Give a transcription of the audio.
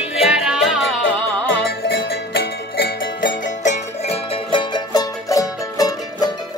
Ram.